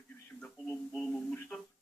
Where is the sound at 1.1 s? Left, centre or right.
Centre.